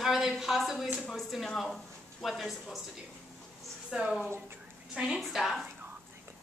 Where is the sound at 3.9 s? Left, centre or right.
Centre.